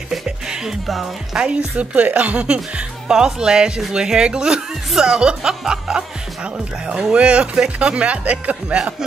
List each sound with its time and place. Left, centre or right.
0.1 s music: centre
1.8 s speech: right
3.1 s speech: centre